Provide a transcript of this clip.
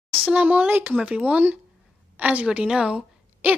Assalamu alaikum everyone. As you already know, it's